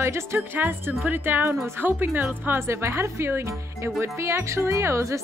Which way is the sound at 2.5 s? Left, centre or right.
Right.